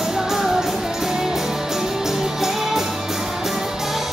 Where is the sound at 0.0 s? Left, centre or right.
Centre.